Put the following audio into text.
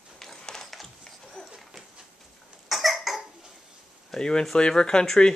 Are you in flavor country?